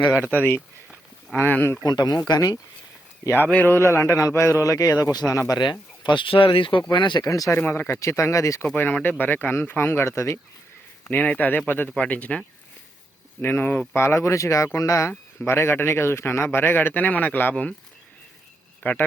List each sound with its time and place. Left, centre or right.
1.3 s speech: left
1.8 s speech: left
3.4 s speech: left
3.8 s speech: left
6.0 s speech: left
6.9 s speech: left
7.3 s speech: left
7.5 s speech: left
8.7 s speech: left
11.1 s speech: left
13.4 s speech: left
15.4 s speech: left; by 17.7 s centre